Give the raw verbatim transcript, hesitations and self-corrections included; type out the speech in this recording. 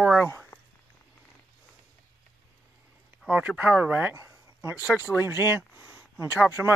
Ultra Power Vac. It sucks the leaves in and chops them up.